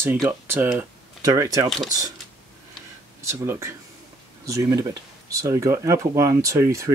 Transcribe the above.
So you got direct outputs. Let's have a look. Zoom in a bit. So we've got output 1, 2, 3.